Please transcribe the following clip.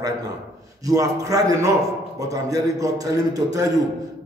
Right now. You have cried enough, but I'm hearing God telling me to tell you.